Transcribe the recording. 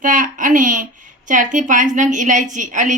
અને 4થી 5 નંગ ઇલાયચી આ.